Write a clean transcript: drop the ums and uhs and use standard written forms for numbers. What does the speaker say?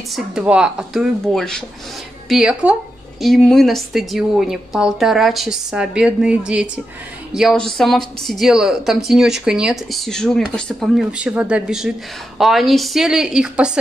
32, а то и больше. Пекло, и мы на стадионе 1,5 часа, бедные дети. Я уже сама сидела, там тенечка нет, сижу, мне кажется, по мне вообще вода бежит. А они сели, их посадили.